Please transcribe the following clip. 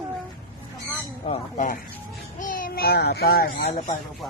อ๋อไป ไปหายแล้วไปลงไป